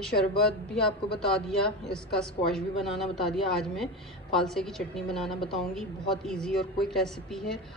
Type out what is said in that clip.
शरबत भी आपको बता दिया, इसका स्क्वैश भी बनाना बता दिया। आज मैं फालसे की चटनी बनाना बताऊंगी। बहुत इजी और क्विक रेसिपी है।